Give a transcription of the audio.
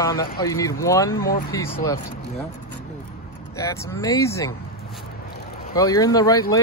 On that. Oh, you need one more piece left. Yeah. That's amazing. Well, you're in the right lane.